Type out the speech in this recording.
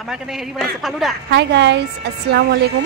আমাৰ কাৰণে হেৰি বনাইছে, ফালুদা। হাই গাইজ, আসসালামু আলাইকুম।